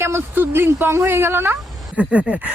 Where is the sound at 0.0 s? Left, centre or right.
Right.